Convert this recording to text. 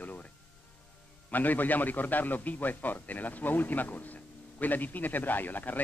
Dolore. Ma noi vogliamo ricordarlo vivo e forte nella sua ultima corsa, quella di fine febbraio, la Carrera.